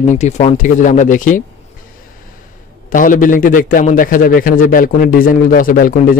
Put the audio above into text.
বিল্ডিংটি ফ্রন্ট থেকে যদি আমরা দেখি তাহলে বিল্ডিংটি দেখতে এমন দেখা যাবে। এখানে যে ব্যালকনির ডিজাইনগুলো দেওয়া আছে, ব্যালকনি।